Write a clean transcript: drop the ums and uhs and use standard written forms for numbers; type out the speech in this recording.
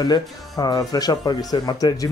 Fresh up ಆಗಿ ಮತ್ತೆ gym.